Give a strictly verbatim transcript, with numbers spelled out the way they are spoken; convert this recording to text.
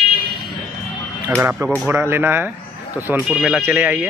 अगर आप लोगों को घोड़ा लेना है तो सोनपुर मेला चले आइए।